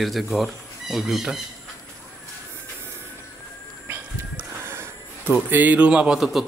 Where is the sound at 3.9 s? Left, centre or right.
Right.